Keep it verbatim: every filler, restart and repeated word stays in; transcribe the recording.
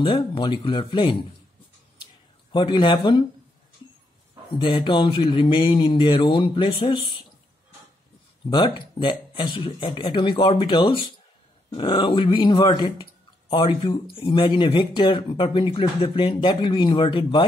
The molecular plane. What will happen? The atoms will remain in their own places, but the atomic orbitals uh, will be inverted, or if you imagine a vector perpendicular to the plane, that will be inverted by.